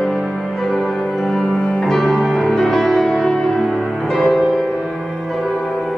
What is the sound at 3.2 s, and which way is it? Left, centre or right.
Music, centre.